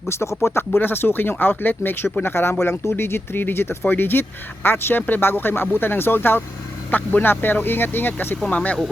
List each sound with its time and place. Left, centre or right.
0.1 s speech: left
8.4 s speech: centre